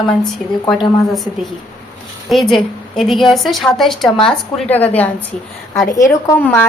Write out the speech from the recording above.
আনছি, কয়টা মাছ আছে দেখি। এই যে এদিকে আছে 27টা মাছ, 20 টাকা দিয়ে আনছি। আর এরকম মাছ।